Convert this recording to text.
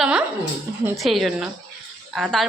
মা, সেই জন্য। আর তার।